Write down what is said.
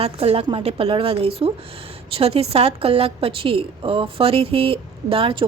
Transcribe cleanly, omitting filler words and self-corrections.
7 કલાક માટે પલળવા દઈશું. 6થી 7 કલાક પછી ફરીથી દાળ.